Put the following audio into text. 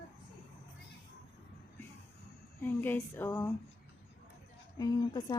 Ayan guys, oh. Ayun yung kasama.